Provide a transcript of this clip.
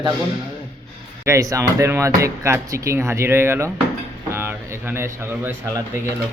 থাকুন। গাইস, আমাদের মাঝে কাচ্চি কিং হাজির হয়ে গেল। আর এখানে সাগর ভাই সালাদ দেখে।